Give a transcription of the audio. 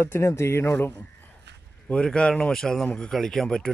വെള്ളത്തിനും തീയിനോടും ഒരു കാരണവശാലും നമുക്ക് കളിക്കാൻ പറ്റില്ല.